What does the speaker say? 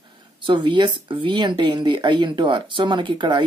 So we అంటే ఏంది? I into R. So మనకి ఇక్కడ ఐ